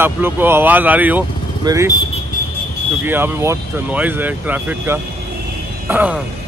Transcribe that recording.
आप लोग को आवाज़ आ रही हो मेरी, क्योंकि यहाँ पे बहुत नॉइज़ है ट्रैफिक का।